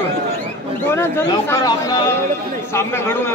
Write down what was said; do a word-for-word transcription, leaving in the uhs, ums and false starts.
लवकर आपला सामना घडून.